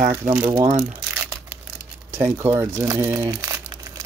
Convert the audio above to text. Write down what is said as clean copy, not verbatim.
Pack number 1. 10 cards in here.